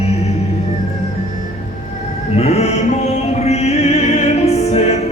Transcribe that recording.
เมื่อมองเรียนเสร็จ